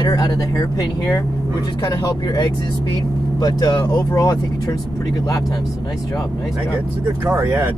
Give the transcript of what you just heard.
Out of the hairpin here, which is kind of help your exit speed. But overall, I think you turned some pretty good lap times. So nice job, nice job. It's a good car, yeah.